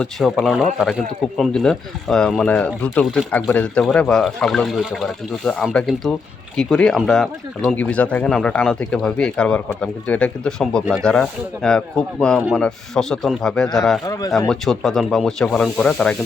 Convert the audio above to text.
মৎস্য পালনও তারা কিন্তু খুব কম দিনে মানে দ্রুত গতিতে আগবাড়িয়ে যেতে পারে বা স্বাবলম্বী হতে পারে। কিন্তু তো আমরা কিন্তু কি করি, আমরা লুঙ্গি ভিজা থাকে না, আমরা টানা থেকে ভাবি এই কারবার করতাম, কিন্তু এটা কিন্তু সম্ভব না। যারা খুব মানে সচেতনভাবে যারা মৎস্য উৎপাদন বা মৎস্য পালন করে তারা কিন্তু।